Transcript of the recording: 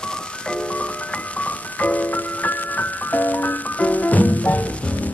(no speech)